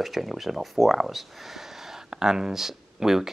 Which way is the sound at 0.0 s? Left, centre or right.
Centre.